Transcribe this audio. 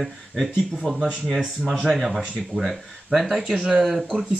tipów odnośnie smażenia właśnie kurek. Pamiętajcie, że kurki